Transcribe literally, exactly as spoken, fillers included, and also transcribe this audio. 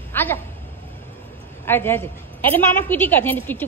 आजा। आजा आजा। अरे मामा पीटी करते हैं, पीटी।